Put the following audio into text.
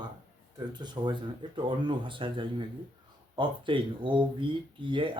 তো সবাই জানে, একটু অন্য ভাষায় যাই ইংরেজি। Obtain, OBTAIN।